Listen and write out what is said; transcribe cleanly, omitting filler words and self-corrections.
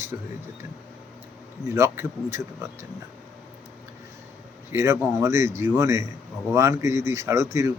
হয়ে যেতেন, তিনি লক্ষ্যে পৌঁছতে পারতেন না। এরকম আমাদের জীবনে ভগবানকে যদি সারথি রূপে।